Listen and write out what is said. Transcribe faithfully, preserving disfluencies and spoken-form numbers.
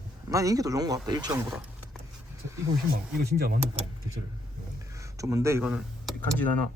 난 이게 더 좋은 것 같다, 일체형보다. 저 이거 훨씬 많. 이거 진짜 만족감 개쩔어. 좀 뭔데 이거는? 간지나나.